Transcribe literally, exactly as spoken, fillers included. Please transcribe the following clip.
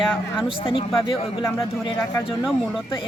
আনুষ্ঠানিকভাবে ওইগুলো আমরা ধরে রাখার জন্য মূলত।